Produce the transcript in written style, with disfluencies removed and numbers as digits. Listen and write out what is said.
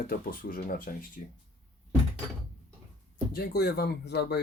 To posłuży na części. Dziękuję Wam za obejrzenie.